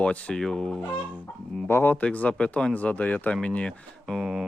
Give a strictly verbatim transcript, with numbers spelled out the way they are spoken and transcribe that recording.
Багато їх запитань задаєте мені.